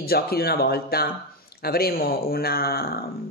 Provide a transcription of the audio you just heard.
Giochi di una volta. Avremo una